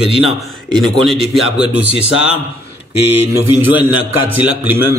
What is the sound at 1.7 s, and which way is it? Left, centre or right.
Speech, centre.